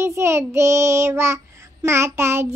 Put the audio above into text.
देवा माताजी.